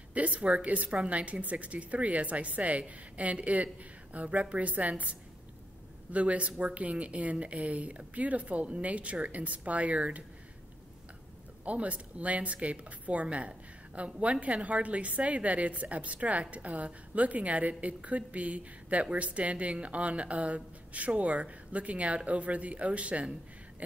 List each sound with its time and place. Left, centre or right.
0.1 s speech: right
6.1 s speech: right
11.6 s speech: right